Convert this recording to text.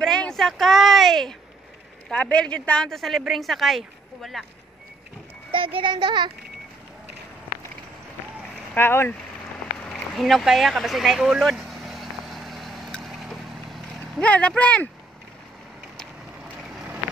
Libreng sakay. Kabil jud taon ta sa libreng sakay. Wala. Dagiran do ha. Kaon. Hinog kaya kabasig nay ulod. Nga, da prem.